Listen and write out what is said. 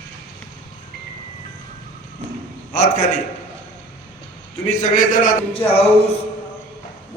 हात खाली. तुम्ही सगळेजण तुमचे हाऊस.